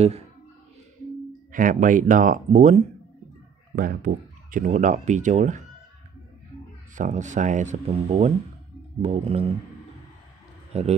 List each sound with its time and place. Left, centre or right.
1.5 s speech: right
7.0 s speech: right
10.7 s speech: right